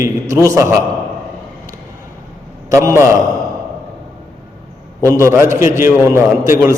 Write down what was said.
ಇದ್ದರೂ ಸಹ ತಮ್ಮ ಒಂದು ರಾಜಕೀಯ ಜೀವನವನ್ನು.